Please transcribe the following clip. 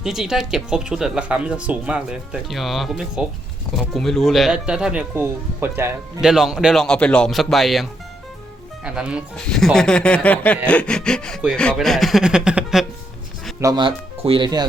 จริงๆ ถ้าเก็บครบชุดอะราคามันจะสูงมากเลย แต่ จริงเหรอ กูไม่ครบ กูไม่รู้เลย แต่ถ้าเนี่ยกูพอใจ ได้ลองเอาไปหลอมสักใบยัง อันนั้นของแท้คุยกับเขาไม่ได้ เรามาคุยอะไรที่น่า